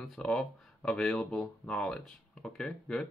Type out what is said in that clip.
Of available knowledge. Okay, good.